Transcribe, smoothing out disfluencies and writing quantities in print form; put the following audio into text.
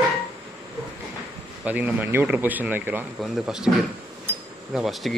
பார்த்திங்கன்னா நம்ம நியூட்ரல் பொசிஷனில் வைக்கிறோம். இப்போ வந்து ஃபஸ்ட்டு கியர், இதான் ஃபஸ்ட்டு.